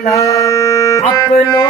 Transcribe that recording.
अपनों।